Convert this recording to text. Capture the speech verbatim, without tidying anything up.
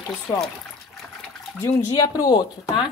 Pessoal. De um dia pro outro, tá?